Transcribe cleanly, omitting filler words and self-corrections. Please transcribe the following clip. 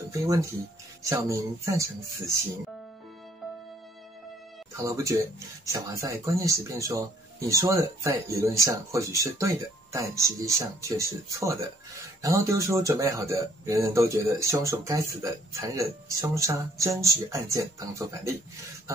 备问题，小明赞成死刑。滔滔不绝，小华在关键时便说：“你说的在理论上或许是对的，但实际上却是错的。”然后丢出准备好的人人都觉得凶手该死的残忍凶杀真实案件当做反例。